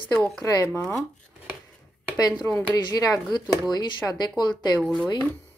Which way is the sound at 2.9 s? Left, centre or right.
Left.